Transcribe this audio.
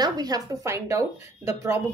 Now we have to find out the probability.